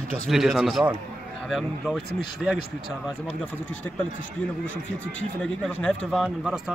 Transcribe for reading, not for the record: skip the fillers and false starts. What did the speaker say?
Das würde ich jetzt nicht sagen. Ja, wir haben, glaube ich, ziemlich schwer gespielt teilweise. Immer wieder versucht, die Steckbälle zu spielen, obwohl wir schon viel zu tief in der gegnerischen Hälfte waren. Dann war das